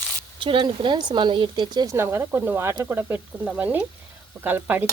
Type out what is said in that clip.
చూడండి ఫ్రెండ్స్, మనం ఇటు తెచ్చేసినాం కదా, కొన్ని వాటర్ కూడా పెట్టుకుందామని. ఒకవేళ పడి.